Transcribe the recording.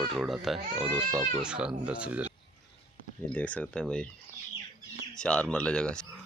Road आता है। और दोस्तों आपको इसका अंदर से ये देख सकते हैं भाई, 4 मरले जगह।